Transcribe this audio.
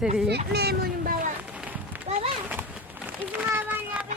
Sereyim. Memunum baba. Baba. Bizim hayvanlar.